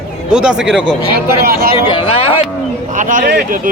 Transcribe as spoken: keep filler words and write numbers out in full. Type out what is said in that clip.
দুধ আছে কিরকম? আঠারো লিটার।